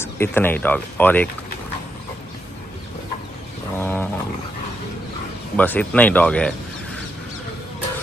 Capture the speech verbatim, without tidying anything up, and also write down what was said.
इतने ही डॉग और एक बस इतना ही डॉग है।